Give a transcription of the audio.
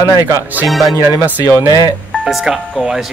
ないか心配になりますよね。ですが、ご安心。